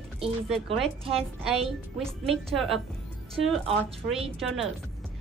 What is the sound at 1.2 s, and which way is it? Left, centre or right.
A woman's voice, centre.